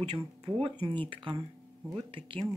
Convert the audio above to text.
Будем по ниткам. Вот таким.